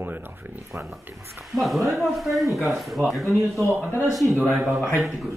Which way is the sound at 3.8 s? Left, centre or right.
Left.